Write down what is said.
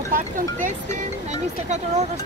Paktën testin e 24 orësh.